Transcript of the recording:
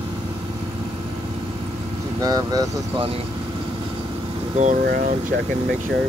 She's nervous, it's funny. She's going around checking to make sure.